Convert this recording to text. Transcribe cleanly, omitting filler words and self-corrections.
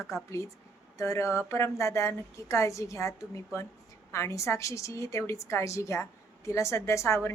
नका प्लीज. तर परमदादा, नक्की काळजी घ्या तुम्ही पण आणि साक्षीचीही तेवढीच काळजी घ्या. तिला सध्या सावर.